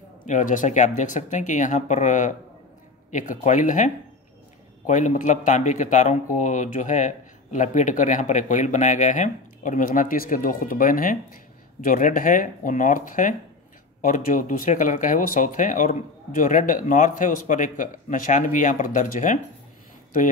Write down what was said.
जैसा कि आप देख सकते हैं कि यहाँ पर एक कॉइल है। कॉइल मतलब तांबे के तारों को जो है लपेट कर यहाँ पर एक कॉइल बनाया गया है। और मगनातीस के दो क़ुतबैन हैं, जो रेड है वो नॉर्थ है और जो दूसरे कलर का है वो साउथ है। और जो रेड नॉर्थ है उस पर एक निशान भी यहाँ पर दर्ज है। तो ये।